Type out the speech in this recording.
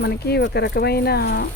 మనకి ఒక రకమైన.